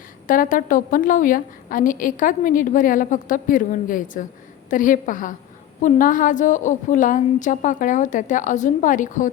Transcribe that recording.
तर आता टोपण लावूया आणि एकाच मिनिटभर याला फक्त फिरवून घ्यायचं. तर हे पहा, पुन्हा हा जो फुलांच्या पाकळ्या होत्या त्या अजून बारीक होत.